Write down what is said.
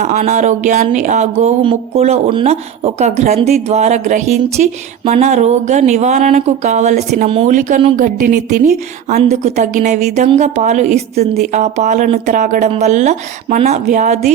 అనారోగ్యాన్ని ఆ గోవు ముక్కులో ఉన్న ఒక గ్రంథి ద్వారా గ్రహించి మన రోగ నివారణకు కావలసిన మూలికను, గడ్డిని తిని అందుకు తగిన విధంగా పాలు ఇస్తుంది. ఆ పాలను త్రాగడం వల్ల మన వ్యాధి.